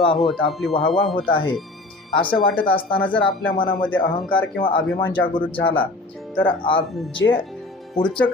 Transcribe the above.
आहोत, आपली वाहवा होत आहे असं वाटत असताना जर आपल्या मनामध्ये अहंकार किंवा अभिमान जागृत झाला तर जे पुढचं.